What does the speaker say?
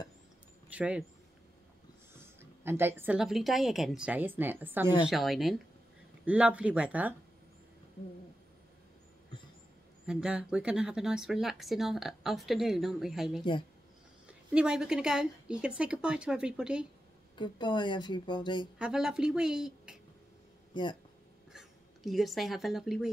True. And it's a lovely day again today, isn't it? The sun is shining. Lovely weather. And we're going to have a nice relaxing afternoon, aren't we, Hayley? Yeah. Anyway, we're going to go. You can say goodbye to everybody. Goodbye, everybody. Have a lovely week. Yeah. You going to say have a lovely week?